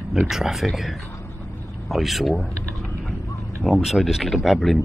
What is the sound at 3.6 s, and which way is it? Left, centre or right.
Speech, centre.